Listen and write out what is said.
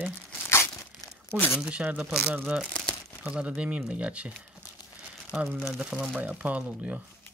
Uygun dışarıda pazarda demeyeyim de gerçi. Abimlerde falan bayağı pahalı oluyor.